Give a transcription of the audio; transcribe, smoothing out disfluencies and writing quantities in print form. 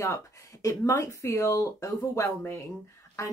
Up, it might feel overwhelming. And